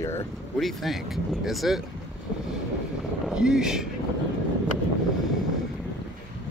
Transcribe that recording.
What do you think? Is it? Yeesh.